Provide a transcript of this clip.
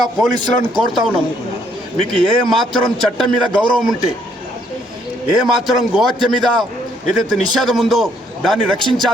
పోలీసులను కోరుతా ఉన్నాం, మీకు ఏ మాత్రం చట్టం మీద గౌరవం ఉంటే, ఏ మాత్రం గోహత్య మీద ఏదైతే నిషేధం ఉందో దాన్ని రక్షించాలి.